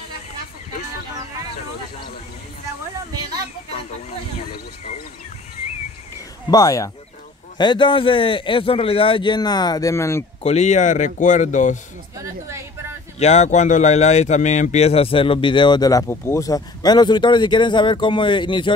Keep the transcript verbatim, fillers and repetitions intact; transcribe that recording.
Eso se lo dicen a las niñas cuando a una niña le gusta a uno. Vaya. Entonces, esto en realidad llena de melancolía, de recuerdos. Ya cuando la Gladys también empieza a hacer los videos de las pupusas. Bueno, los suscriptores, si quieren saber cómo inició